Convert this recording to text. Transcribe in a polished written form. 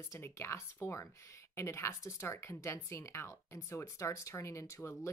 In a gas form, and it has to start condensing out. And so it starts turning into a